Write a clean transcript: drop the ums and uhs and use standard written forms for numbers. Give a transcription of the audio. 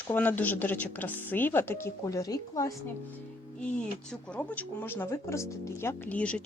Вона дуже, до речі, красива, такі кольори класні. І цю коробочку можна використати як ліжечко.